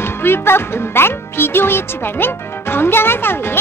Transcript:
불법 음반, 비디오의 추방은 건강한 사회에.